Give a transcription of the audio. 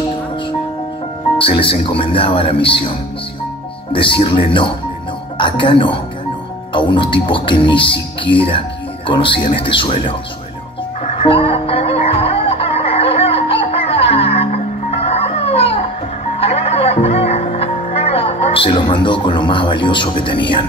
Se les encomendaba la misión, decirle no, acá no, a unos tipos que ni siquiera conocían este suelo. Se los mandó con lo más valioso que tenían.